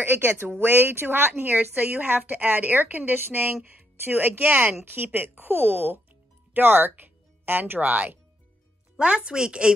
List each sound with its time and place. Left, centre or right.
0.0 s speech: right
7.8 s speech: right
8.9 s speech: right